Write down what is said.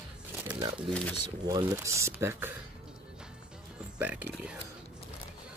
And not lose one speck of backy.